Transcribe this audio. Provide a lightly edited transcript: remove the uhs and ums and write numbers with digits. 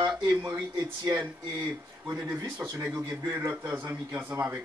Emery Etienne et René Davis, parce que nèg yo gen deux lòt zanmi ki ansanm avèk.